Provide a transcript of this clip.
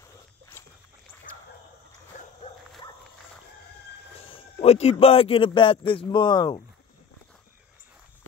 What you barking about this morning?